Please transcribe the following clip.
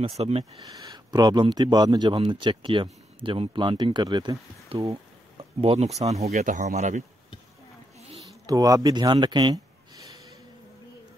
सब में प्रॉब्लम थी। बाद में जब हमने चेक किया, जब हम प्लांटिंग कर रहे थे, तो बहुत नुकसान हो गया था हमारा भी। तो आप भी ध्यान रखें।